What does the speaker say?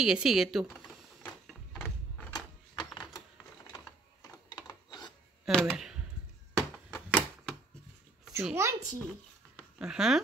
Sigue, sigue tú. A ver. Sí. 20. Ajá.